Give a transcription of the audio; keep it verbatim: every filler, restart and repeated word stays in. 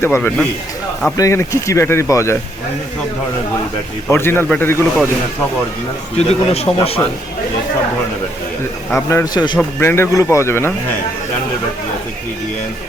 পারবেন না? জি। আপনার এখানে কি কি ব্যাটারি পাওয়া যায়? সব ধরনের ঘড়ির ব্যাটারি। অরিজিনাল ব্যাটারিগুলো পাওয়া যায়? সব অরিজিনাল। যদি কোনো সমস্যা হয়? সব ধরনের ব্যাটারি আছে। আপনার সব ব্র্যান্ডেরগুলো পাওয়া যাবে না? হ্যাঁ, ব্র্যান্ডের ব্যাটারি আছে, ক্রিডিয়েন্স।